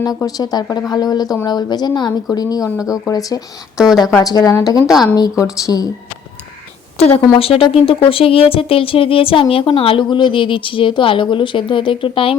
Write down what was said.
করছে, তারপরে ভালো হলে তোমরা বলবে যে না আমি করিনি, অন্য কেউ করেছে। তো দেখো আজকের রান্নাটা কিন্তু আমিই করছি। তো দেখো মশলাটা কিন্তু কষে গিয়েছে, তেল ছেড়ে দিয়েছে। আমি এখন আলুগুলো দিয়ে দিচ্ছি, যেহেতু আলুগুলো সেদ্ধ হতে একটু টাইম।